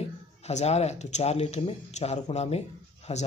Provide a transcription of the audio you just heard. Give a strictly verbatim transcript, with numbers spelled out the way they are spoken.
हज़ार है तो चार लीटर में चार गुणा में हज़ार।